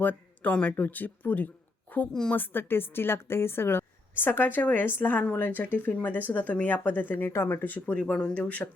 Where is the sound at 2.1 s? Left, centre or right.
Centre.